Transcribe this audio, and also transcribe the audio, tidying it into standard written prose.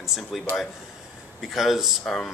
And simply because